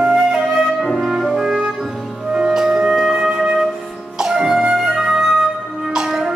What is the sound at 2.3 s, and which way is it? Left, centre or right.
Music, centre.